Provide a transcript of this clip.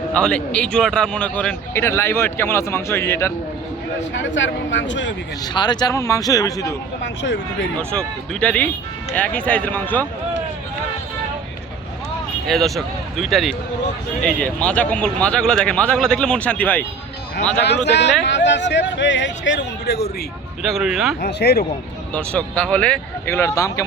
তাহলে এই জোড়াটার মনে করেন এটা লাইভ ওয়েট কেমন আছে মাংস এই এটার? 4.5 মণ মাংসই হবে খালি। 4.5 মণ মাংস হবে শুধু। মাংসই হবে দুটোরই। দর্শক, দুইটারই একই সাইজের মাংস। এই দর্শক, দুইটারই এই যে মাজা কম্বল, মাজাগুলো দেখেন, মাজাগুলো দেখলে মন শান্তি ভাই। মাজাগুলো দেখলে মাজা শেপ সেই রকম দুটো গরুরই। দুটা করে না? হ্যাঁ, সেই রকম। দর্শক, তাহলে এগুলোর দাম কেমন?